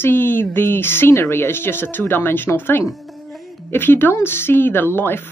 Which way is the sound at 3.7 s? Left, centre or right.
Left.